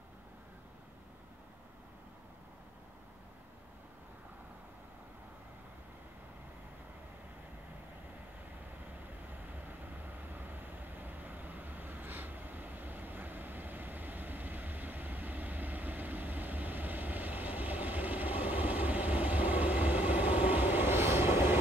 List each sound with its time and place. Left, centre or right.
9.5 s vehicle: right